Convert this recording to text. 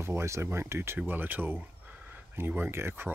Otherwise they won't do too well at all and you won't get a crop.